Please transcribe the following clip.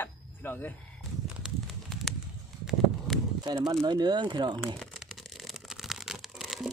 ພີ່ນ້ອງເອີຍ ໃສ່ນ້ຳມັນໜ້ອຍໜຶ່ງພີ່ນ້ອງນີ້.